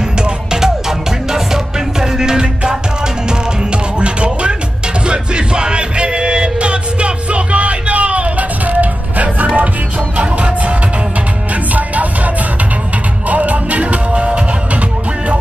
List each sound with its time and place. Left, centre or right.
0.2 s music: right
3.3 s music: right
11.7 s music: right
13.3 s music: right